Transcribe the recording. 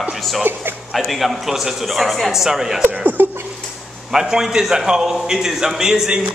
So I think I'm closest to the oracle. Sorry, Yasser. My point is that how it is amazing.